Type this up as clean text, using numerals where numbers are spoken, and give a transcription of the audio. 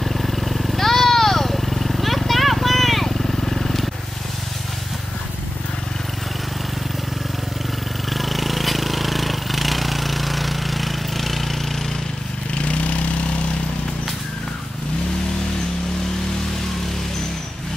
No! Not that one!